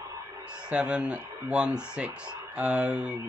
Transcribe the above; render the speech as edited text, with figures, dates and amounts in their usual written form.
7160.